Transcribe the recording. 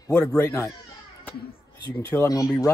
What a great night. As you can tell, I'm going to be right.